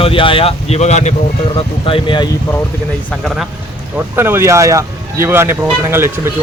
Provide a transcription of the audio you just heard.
ഒട്ടനവധിയായ ജീവകാരുണ്യ പ്രവർത്തകരുടെ കൂട്ടായ്മയായി പ്രവർത്തിക്കുന്ന ഈ സംഘടന ഒട്ടനവധിയായ ജീവകാരുണ്യ പ്രവർത്തനങ്ങൾ ലക്ഷ്യം വെച്ചു.